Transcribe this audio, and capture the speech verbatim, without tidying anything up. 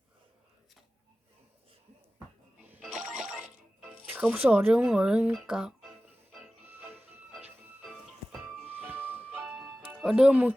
제가 무슨 어려움은 어려우니까. 어려움은.